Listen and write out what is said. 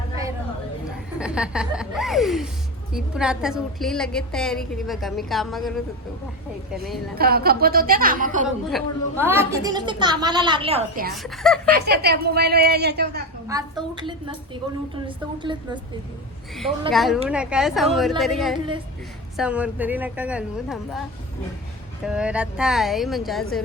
ती पण आताच उठली, लगेच तयारी केली. बघा, मी कामा करत होतो काय का नाही ना. खपत होत्या कामा करून. हा, किती नुसते कामाला लागल्या होत्या अशा त्या मोबाईल याच्यावर दाखव. आता उठलीच नसती, कोणी उठून तर उठलीच नसती ती. दोनला. घालवू नका समोर तरी घाल. उठली असती. समोर तरी नका घालवू, थांबा. तर आता आहे म्हणजे आज.